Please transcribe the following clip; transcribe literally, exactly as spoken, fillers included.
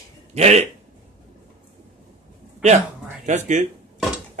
Get it? Yeah, Alrighty. That's good.